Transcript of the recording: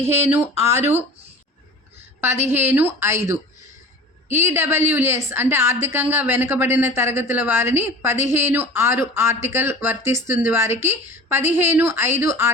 15(6), 15(5). EWS అంటే ఆర్థికంగా వెనుకబడిన తరగతుల వారిని 15(6) ఆర్టికల్ వర్తిస్తుంది వారికి. 15(5).